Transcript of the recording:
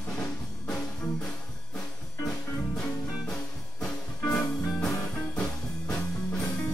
(no speech)